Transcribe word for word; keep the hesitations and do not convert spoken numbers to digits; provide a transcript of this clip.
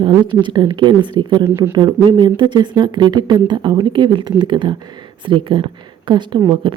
ఆలోచించడానికి అని శ్రీకర్ అంటుంటాడు. మేము ఎంత చేసినా క్రెడిట్ అంతా అవనికే వెళ్తుంది కదా శ్రీకర్. కష్టం ఒకరి.